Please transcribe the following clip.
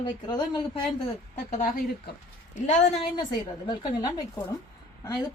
வைக்கிறது எங்களுக்கு பயன் தக்கதாக இருக்கும். இல்லாத நாங்கள் என்ன செய்யறது? Welcome எல்லாம் வைக்கணும். ஆனால் இது.